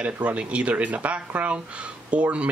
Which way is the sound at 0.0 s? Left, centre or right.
Right.